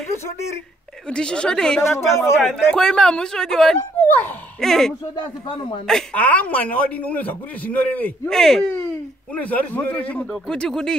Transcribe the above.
Ndosvodiri. Ndichisvodei? Koima hamusvodi wani? Musvodi asi pano mwana. Aa, mwana wadini? Unoziva kuti zvinorevei? Unoziva kuti zvinorevei? Kuti kudii?